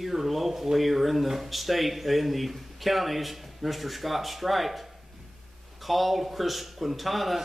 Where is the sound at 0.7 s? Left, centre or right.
Centre.